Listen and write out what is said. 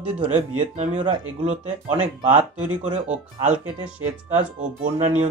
ধরে ভিয়েতনামীয়রা এগুলোতে অনেক বাঁধ তৈরি করে ও খাল কেটে সেচ কাজ ও বন্যা।